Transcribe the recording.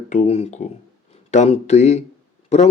Порятунку. Там ти.